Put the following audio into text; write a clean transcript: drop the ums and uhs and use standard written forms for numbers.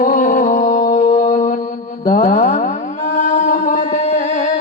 ধন্য হবে।